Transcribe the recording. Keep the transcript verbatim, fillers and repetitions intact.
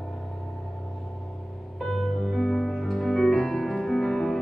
(no speech)